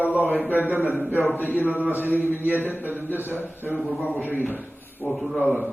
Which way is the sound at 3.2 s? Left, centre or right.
Left.